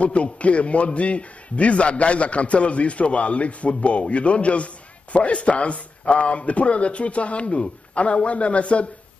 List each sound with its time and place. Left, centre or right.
0.0 s a man's voice: left